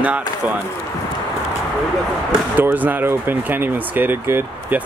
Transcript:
Not fun. Door's not open, can't even skate it good. You have